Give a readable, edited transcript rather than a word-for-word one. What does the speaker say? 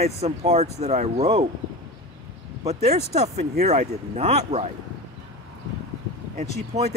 Some parts that I wrote, but there's stuff in here I did not write. And she pointed